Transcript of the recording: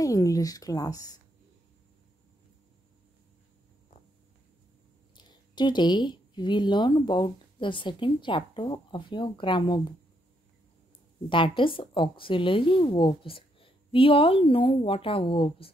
English class. Today we learn about the second chapter of your grammar book, that is auxiliary verbs. We all know what are verbs.